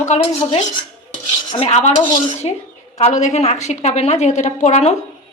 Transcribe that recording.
কালোই হবে। আমি আবারও বলছি, কালো দেখে নাক সিটকাবে না, যেহেতু এটা পোড়ানো।